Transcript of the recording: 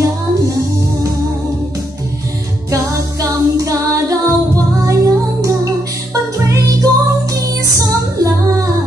Ïa nga. Ka kam ka dawa ïa nga ban trei kum ki samla.